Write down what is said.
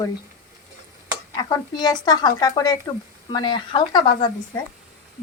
এখন পেঁয়াজটা হালকা করে একটু মানে হালকা ভাজা দিছে।